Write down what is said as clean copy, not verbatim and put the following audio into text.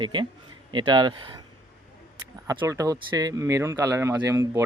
থেকে। এটার আঁচলটা হচ্ছে মেরুন কালারের মাঝে এবং।